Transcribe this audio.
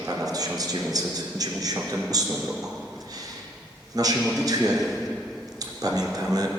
Pana w 1998 roku. W naszej modlitwie pamiętamy